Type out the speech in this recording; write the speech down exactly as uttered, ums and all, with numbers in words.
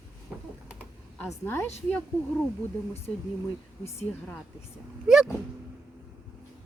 А знаєш, в яку гру будемо сьогодні ми усі гратися? В яку?